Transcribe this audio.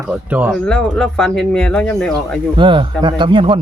จอ เออ ลาวฝันเห็นแม่ลาวยามใดออกอายุ เออ จำได้ กับเฮียนคน